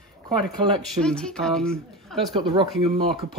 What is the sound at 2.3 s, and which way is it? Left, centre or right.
Speech, centre.